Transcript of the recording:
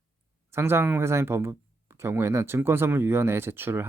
상장회사인 경우에는 증권선물위원회에 제출을.